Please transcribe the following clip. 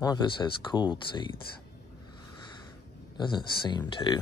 I wonder if this has cooled seats. Doesn't seem to.